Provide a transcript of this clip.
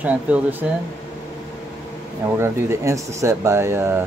Try and fill this in, and we're going to do the Instaset by